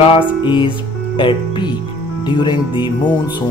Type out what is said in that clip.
Grass is at peak during the monsoon.